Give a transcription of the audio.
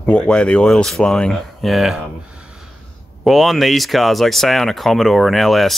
What way the oil's flowing. Yeah. Well, on these cars, like say on a Commodore or an LS,